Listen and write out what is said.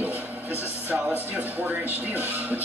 This is solid steel, quarter-inch steel.